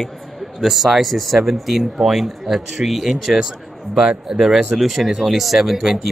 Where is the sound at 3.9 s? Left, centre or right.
Centre.